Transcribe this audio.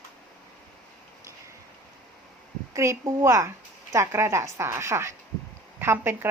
กลีบบัวจากกระดาษสาค่ะ ทำเป็นกระ